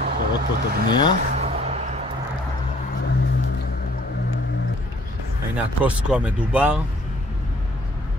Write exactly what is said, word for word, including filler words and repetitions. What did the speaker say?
לראות פה את הבנייה. הנה הקוסקו המדובר.